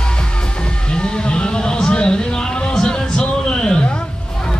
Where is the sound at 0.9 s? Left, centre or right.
Left.